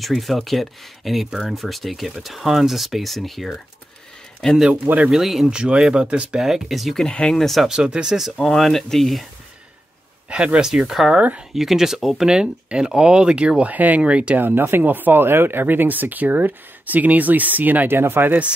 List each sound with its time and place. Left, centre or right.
0.0 s speech: centre
5.1 s speech: centre
6.4 s speech: centre
7.1 s speech: centre
7.6 s speech: centre
8.4 s speech: centre
10.3 s speech: centre
11.1 s speech: right
11.5 s speech: centre
12.4 s speech: centre
13.7 s speech: right
14.4 s speech: right
17.9 s speech: right